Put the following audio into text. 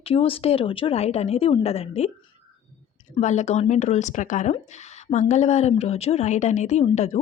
Tuesday రోజు ride అనేది ఉండదండి. వాళ్ళ గవర్నమెంట్ రూల్స్ ప్రకారం మంగళవారం రోజు రైడ్ అనేది ఉండదు.